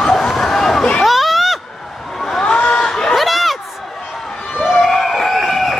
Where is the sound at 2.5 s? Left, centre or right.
Left.